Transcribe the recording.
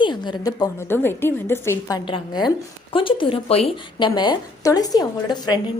அங்கேருந்து போனதும் வெற்றி வந்து ஃபீல் பண்ணுறாங்க. கொஞ்சம் தூரம் போய் நம்ம துளசி அவங்களோட ஃப்ரெண்டுன்னு.